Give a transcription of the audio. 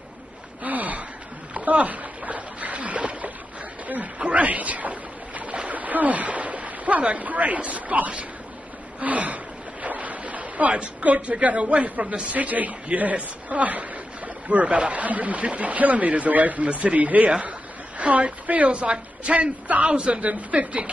Oh, great. Oh, what a great spot. Oh, it's good to get away from the city. Yes. Oh. We're about 150 kilometres away from the city here. Oh, it feels like 10,050.